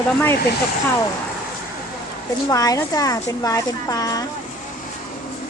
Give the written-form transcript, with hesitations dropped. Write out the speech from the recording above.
ลไม้เป็นกับข้าว เป็นหวายเนาะจ้าเป็นหวายเป็นปลา